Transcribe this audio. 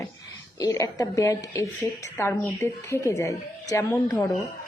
এর একটা bad effect তার মধ্যে থেকে যায়। যেমন ধরো,